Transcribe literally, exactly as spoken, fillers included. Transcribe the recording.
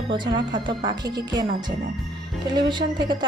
বোঝে না খ্যাত পাখিকে কে না চেনে। টেলিভিশন থেকে।